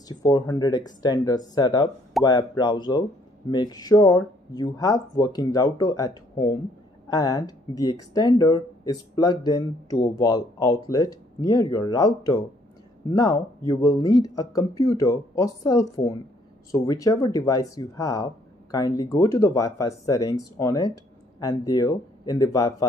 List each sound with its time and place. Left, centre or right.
0.1 s speech: centre